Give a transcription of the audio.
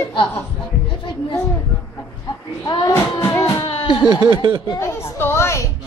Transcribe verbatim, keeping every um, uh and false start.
Ah, ah. High five mo na. Ah. Ay, his toy.